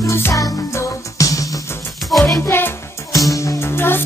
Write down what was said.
Cruzando por entre los.